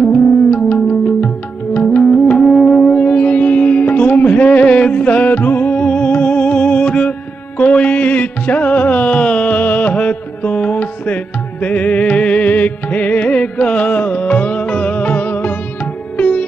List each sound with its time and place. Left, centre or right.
0.1 s music: left
2.4 s music: centre
2.7 s music: centre
3.0 s music: left
5.8 s music: left